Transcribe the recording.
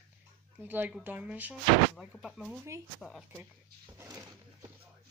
Lego Dimensions, Lego Batman movie, but that's pretty good.